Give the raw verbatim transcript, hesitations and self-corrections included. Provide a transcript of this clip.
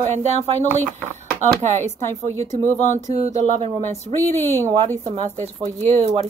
And then finally, okay, it's time for you to move on to the love and romance reading. What is the message for you? What is